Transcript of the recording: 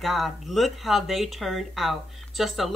God, look how they turned out. Just a